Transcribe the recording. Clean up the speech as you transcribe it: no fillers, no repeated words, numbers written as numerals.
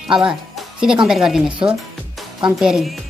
अब सिधै कम्पेयर गरिदिने। So comparing.